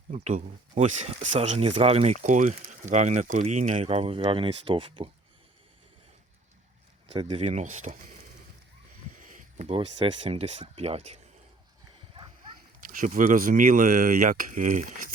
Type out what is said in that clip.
Ну, то ось саджанець гарний гарне коріння і гарний стовп. Це 90. Або ось це 75. Щоб ви розуміли, як